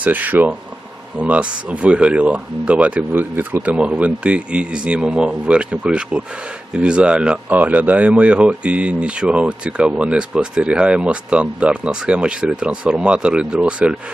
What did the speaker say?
Що у нас вигоріло. Давайте відкрутимо гвинти і знімемо верхню кришку. Візуально оглядаємо його і нічого цікавого не спостерігаємо. Стандартна схема, 4 трансформатори, дросель.